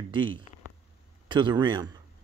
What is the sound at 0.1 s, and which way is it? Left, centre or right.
Speech, centre.